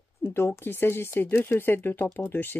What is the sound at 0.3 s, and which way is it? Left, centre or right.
Speech, left.